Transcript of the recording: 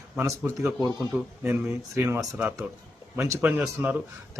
మనస్ఫూర్తిగా కోరుకుంటూ నేను మీ శ్రీనివాస్ రాథోడ్. మంచి పని చేస్తున్నారు.